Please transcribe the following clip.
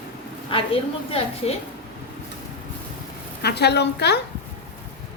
আর এর মধ্যে আছে কাঁচা লঙ্কা।